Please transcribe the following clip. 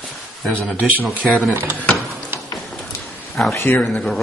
There's an additional cabinet out here in the garage.